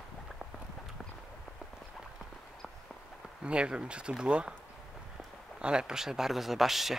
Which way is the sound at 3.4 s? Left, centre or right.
Centre.